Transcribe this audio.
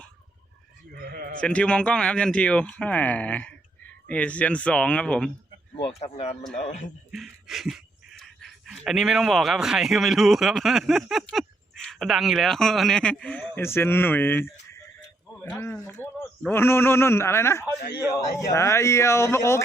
เซียนทิวมองกล้องหนะครับเซียนทิวแหม นี่เซียนสองครับผม หมวกทำงานมันแล้ว อันนี้ไม่ต้องบอกครับใครก็ไม่รู้ครับ ดังอยู่แล้วอันนี้ เซียนหนุ่ย นู่นนู่นนู่นนู่นอะไรนะ ไอเอียวโอ